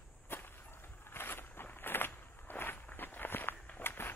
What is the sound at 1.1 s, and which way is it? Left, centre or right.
Walk, left.